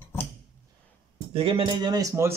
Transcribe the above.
देखिए मैंने जो है ना स्मॉल।